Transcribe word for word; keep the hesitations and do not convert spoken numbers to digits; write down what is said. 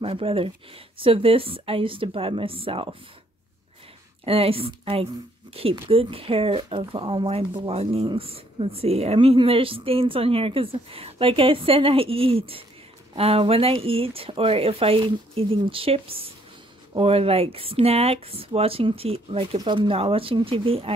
My brother. So this I used to buy myself. And I, I keep good care of all my belongings. Let's see. I mean, there's stains on here 'cause, like I said, I eat. Uh, when I eat, or if I'm eating chips or like snacks, watching T V, like if I'm not watching T V, I